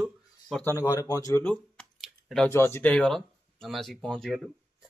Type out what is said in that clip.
ବର୍ତ୍ତମାନ ଘରେ ପହଞ୍ଚିଗଲୁ। ଏଇଟା ହଉଛି ଅଜିତ ଭାଇ ଘର। ଆମେ ଆସିକି ପହଞ୍ଚିଗଲୁ।